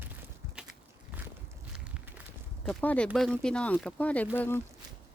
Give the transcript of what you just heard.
ก็พอได้เบิ่งพี่น้องก็พอได้เบิ่ง